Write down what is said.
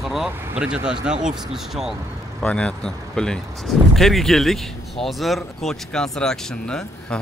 Yaqinroq birinchi etajdan ofis qilish uchun oldim. Понятно. Блин. Qayerga keldik? Hozir Koch Constructionni.